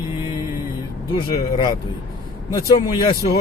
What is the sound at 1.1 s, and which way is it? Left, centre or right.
Speech, centre.